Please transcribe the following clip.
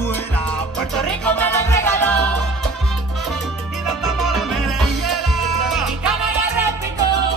Puerto Rico me lo regaló. Y la tambora merenguera. Dominicana ya repicó.